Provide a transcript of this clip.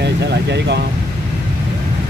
Sẽ lại chơi với con không?